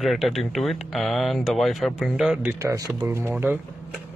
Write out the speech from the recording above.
Integrated into it, and the Wi-Fi printer, detachable model.